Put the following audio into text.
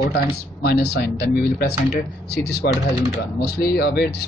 Times minus sign, then we will press enter. See, this border has been drawn. Mostly where this